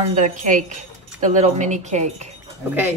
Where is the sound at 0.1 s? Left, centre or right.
Right.